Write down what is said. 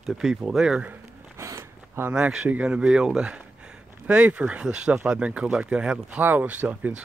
The people there, I'm actually going to be able to pay for the stuff I've been collecting. I have a pile of stuff.